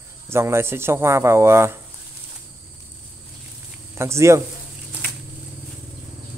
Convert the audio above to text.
Dòng này sẽ cho hoa vào tháng Giêng.